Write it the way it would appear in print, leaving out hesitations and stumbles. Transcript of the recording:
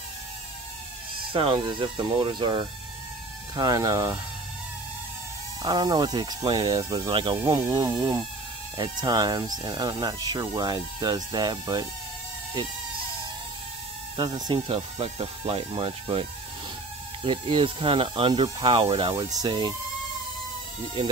Sounds as if the motors are kind of, I don't know what to explain it as, but it's like a whoom whoom whoom at times, and I'm not sure why it does that, but it doesn't seem to affect the flight much, but it is kind of underpowered, I would say. In